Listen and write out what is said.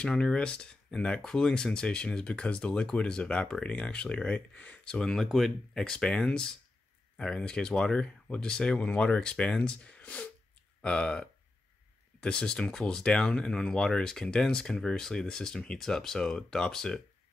On your wrist, and that cooling sensation is because the liquid is evaporating actually, right? So when liquid expands, or in this case water, we'll just say when water expands, the system cools down, and when water is condensed, conversely, the system heats up. So the opposite.